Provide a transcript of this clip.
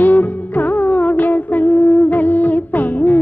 കാവ്യസങ്കൽപ്പം.